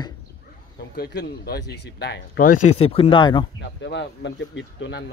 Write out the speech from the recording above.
ผมเคยขึ้น140ได้ครับ 140ขึ้นได้เนาะ ครับแต่ว่ามันจะบิดตัวนั้น